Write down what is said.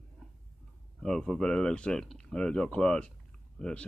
Oh, for the clause.